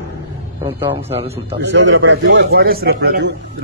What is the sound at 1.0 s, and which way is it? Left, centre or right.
Speech, right.